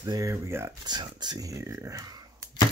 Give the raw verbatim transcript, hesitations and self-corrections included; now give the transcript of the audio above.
There we got, let's see here.